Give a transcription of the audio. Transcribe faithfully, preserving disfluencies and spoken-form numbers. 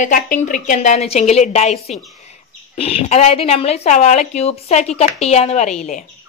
Cutting trick എന്താണെന്ന് വെച്ചെങ്കിൽ ഡൈസിങ്. അതായത് നമ്മൾ സവാള ക്യൂബ്സ് ആക്കി കട്ട് ചെയ്യാന്ന് പറയില്ലേ.